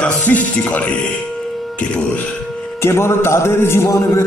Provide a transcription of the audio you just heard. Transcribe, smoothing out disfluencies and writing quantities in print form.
সৃষ্টি করে, কেবল কেবল তাদের জীবন।